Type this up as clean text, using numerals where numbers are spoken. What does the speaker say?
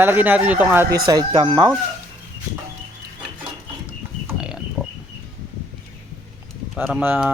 Lalagyan natin itong ating side cam mount. Ayan po. Para